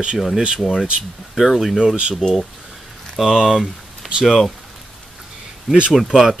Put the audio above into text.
Especially on this one, it's barely noticeable. So this one popped.